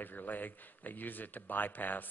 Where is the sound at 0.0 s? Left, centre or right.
Left.